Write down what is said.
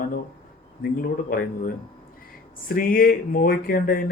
നിങ്ങളോട് പറയുന്നത്. സ്ത്രീയെ മോഹിക്കേണ്ടതിന്.